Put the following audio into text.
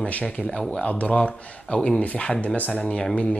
مشاكل أو اضرار، أو ان في حد مثلا يعمل لي.